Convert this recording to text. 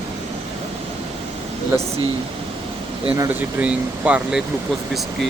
Lassi, energy drink, Parle glucose biscuit.